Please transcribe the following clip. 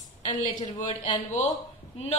And letter word NO, no.